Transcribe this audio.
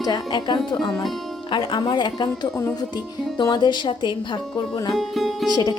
এটা একান্ত আমার, আর আমার একান্ত অনুভূতি তোমাদের সাথে ভাগ করব না, সেটা।